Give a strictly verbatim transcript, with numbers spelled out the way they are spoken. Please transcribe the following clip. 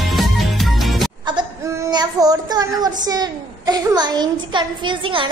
അപ്പൊ ഉം, ഞാൻ ഫോർത്ത് വണ്ണ് കുറച്ച് മൈൻഡ് കൺഫ്യൂസിങ് ആണ്.